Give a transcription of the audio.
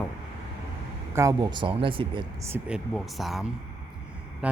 9 9บวก2ได้ 11 11บวก3ได้